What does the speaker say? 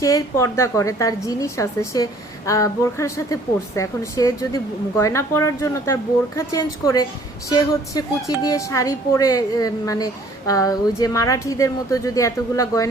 সে পর্দা করে, তার জিনিস আছে, সে বোরখার সাথে পরছে। এখন সে যদি গয়না পরার জন্য তার বোরখা চেঞ্জ করে সে হচ্ছে কুচি দিয়ে শাড়ি পরে, মানে ওই যে মারাঠিদের মতো যদি এতগুলা গয়না।